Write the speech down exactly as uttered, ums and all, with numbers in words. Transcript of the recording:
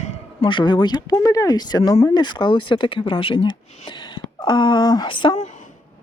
Можливо, я помиляюся, але в мене склалося таке враження. А сам